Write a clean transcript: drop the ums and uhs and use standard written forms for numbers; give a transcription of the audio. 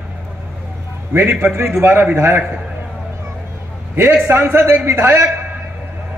मेरी पत्नी दोबारा विधायक है। एक सांसद एक विधायक।